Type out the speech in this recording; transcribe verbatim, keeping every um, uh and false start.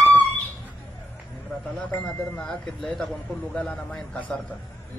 نمرة ثلاثة، أنا درنا أكد لقيتكم كله قال أنا ما انكسرت.